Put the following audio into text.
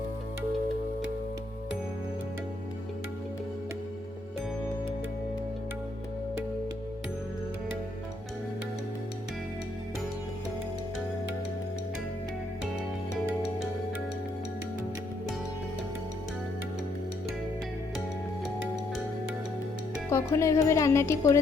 কখনো এভাবে রান্নাটি করে।